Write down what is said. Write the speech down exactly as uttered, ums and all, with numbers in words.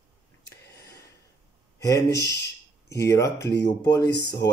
هامش هيراكليوبوليس هو.